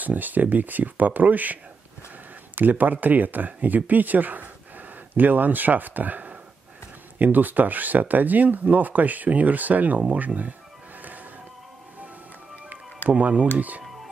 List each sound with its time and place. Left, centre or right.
0.0 s speech: right
13.2 s speech: right